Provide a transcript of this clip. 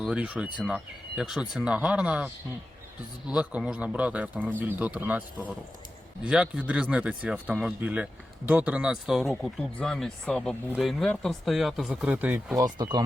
Вирішує ціна. Якщо ціна гарна, легко можна брати автомобіль до 2013 року. Як відрізнити ці автомобілі? До 2013 року тут замість саба буде інвертор стояти, закритий пластиком.